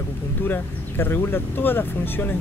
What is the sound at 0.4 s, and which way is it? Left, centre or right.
Speech, left.